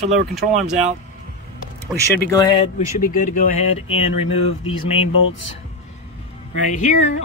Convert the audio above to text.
The lower control arms out, we should be good to go ahead and remove these main bolts right here.